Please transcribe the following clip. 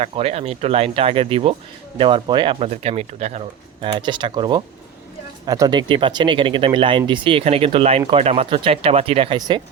করে। আমি একটু লাইনটা আগে দিব, দেওয়ার পরে আপনাদেরকে আমি একটু দেখানোর চেষ্টা করব। তো দেখতেই পাচ্ছেন এখানে কিন্তু আমি লাইন দিছি। এখানে কিন্তু লাইন কয়টা, মাত্র 4টা বাতি দেখাইছে।